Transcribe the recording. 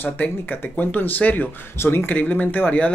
Técnica. Te cuento en serio, son increíblemente variadas.